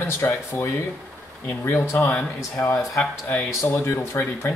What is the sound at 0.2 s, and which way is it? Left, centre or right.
Speech, left.